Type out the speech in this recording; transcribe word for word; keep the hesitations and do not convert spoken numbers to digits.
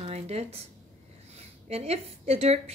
Behind it. And if a dirt